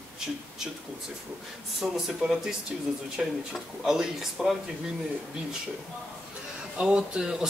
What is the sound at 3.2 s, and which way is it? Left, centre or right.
Speech, centre.